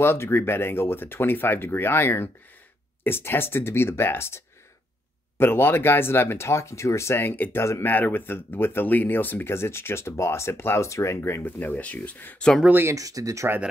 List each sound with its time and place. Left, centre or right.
0.0 s speech: left
5.4 s speech: left
7.2 s speech: left
7.5 s speech: left
7.8 s speech: left
9.5 s speech: left
11.2 s speech: left
11.6 s speech: left
12.8 s speech: right